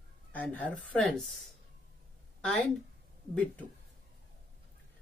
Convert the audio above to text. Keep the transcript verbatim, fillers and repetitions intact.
And her friends and Bittu.